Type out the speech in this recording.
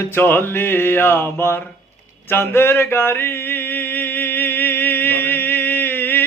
চলে আমার চাঁদের গাড়ি।